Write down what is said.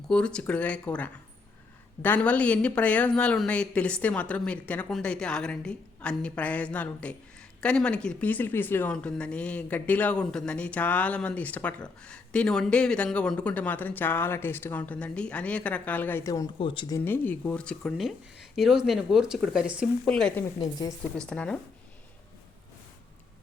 గోరు చిక్కుడుకాయ కూర. దానివల్ల ఎన్ని ప్రయోజనాలు ఉన్నాయో తెలిస్తే మాత్రం మీరు తినకుండా అయితే ఆగరండి. అన్ని ప్రయోజనాలు ఉంటాయి. కానీ మనకి ఇది పీసులు పీసులుగా ఉంటుందని, గడ్డిలాగా ఉంటుందని చాలామంది ఇష్టపడరు. దీన్ని వండే విధంగా వండుకుంటే మాత్రం చాలా టేస్ట్గా ఉంటుందండి. అనేక రకాలుగా అయితే వండుకోవచ్చు దీన్ని, ఈ గోరు చిక్కుడిని. ఈరోజు నేను గోరు చిక్కుడు కర్రీ సింపుల్గా అయితే మీకు నేను చేసి చూపిస్తున్నాను.